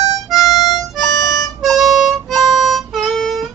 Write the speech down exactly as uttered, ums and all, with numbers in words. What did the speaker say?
(no speech)